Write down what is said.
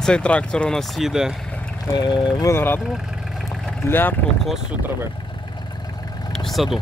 Цей трактор у нас їде в Виноградово для покосу трави в саду.